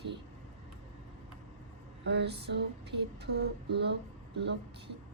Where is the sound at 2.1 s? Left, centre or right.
Right.